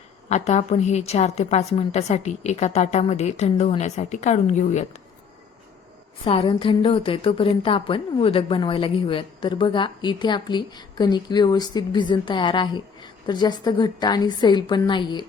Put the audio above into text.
आता आपण हे 4 ते 5 मिनिटासाठी एका ताटामध्ये थंड होण्यासाठी काढून घेऊयात. सारण थंड होतंय तोपर्यंत आपण मोदक बनवायला घेऊयात. तर बघा, इथे आपली कणिक व्यवस्थित भिजून तयार आहे. तर जास्त घट्ट आणि सैल पण नाहीये.